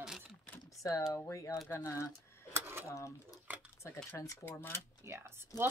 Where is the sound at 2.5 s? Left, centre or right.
Right.